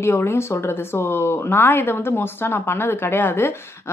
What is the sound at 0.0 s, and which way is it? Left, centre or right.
Speech, left.